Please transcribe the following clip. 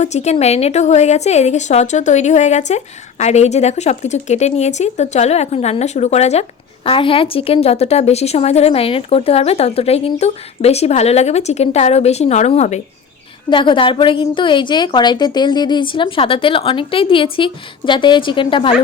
Chicken ম্যারিনেটও হয়ে গেছে, এদিকে সসও তৈরি হয়ে গেছে। আর এই যে দেখো সব কিছু কেটে নিয়েছি। তো চলো এখন রান্না শুরু করা যাক। আর হ্যাঁ, চিকেন যতটা বেশি সময় ধরে ম্যারিনেট করতে পারবে ততটাই কিন্তু বেশি ভালো লাগবে, চিকেনটা আরও বেশি নরম হবে। দেখো তারপরে কিন্তু এই যে কড়াইতে তেল দিয়ে দিয়েছিলাম, সাদা তেল অনেকটাই দিয়েছি যাতে চিকেনটা ভালো।